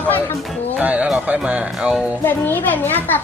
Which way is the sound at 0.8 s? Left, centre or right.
Centre.